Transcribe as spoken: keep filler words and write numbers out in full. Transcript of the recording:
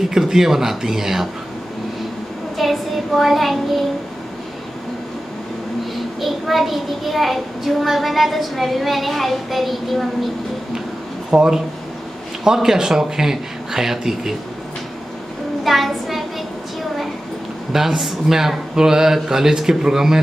कृतियाँ बनाती हैं आप? जैसे वॉल हैंगिंग। एक बार दीदी के झूमर बना तो उसमें भी मैंने हेल्प करी थी मम्मी की। और और क्या शौक हैं खयाती के? डांस में भी अच्छी हूँ मैं। डांस में आप कॉलेज के प्रोग्राम में।